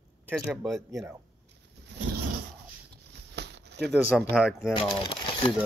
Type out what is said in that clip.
Ketchup, but you know. Get this unpacked, then I'll do the